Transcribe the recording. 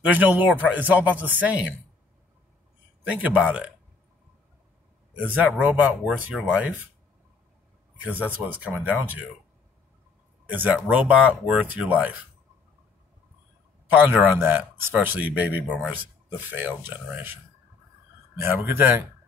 There's no lower price. It's all about the same. Think about it. Is that robot worth your life? Because that's what it's coming down to. Is that robot worth your life? Ponder on that, especially you baby boomers, the failed generation. Have a good day.